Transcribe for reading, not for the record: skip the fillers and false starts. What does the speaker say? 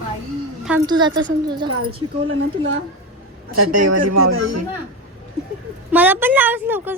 थांब, तू जात असेल तुझा. काल शिकवलं ना तुला. चटईवाली मावशी. मला पण लावाच लवकर.